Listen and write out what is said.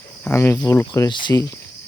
আমি ভুল করেছি।